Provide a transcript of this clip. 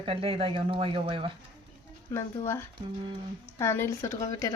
ಅಲ್ಲೇ ಇದಾಗ್ಯಾವ, ನೋವಾಗ್ಯಾವ ಇವ. ನಂದುವ. ನಾನು ಇಲ್ಲಿ ಸುಟ್ಕೊಬಿಟ್ಟೆ.